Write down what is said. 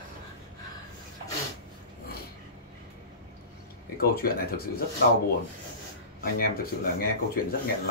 Cái câu chuyện này thực sự rất đau buồn. Anh em thực sự là nghe câu chuyện rất nghẹn.